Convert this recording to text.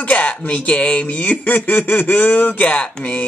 got me, game. You got me.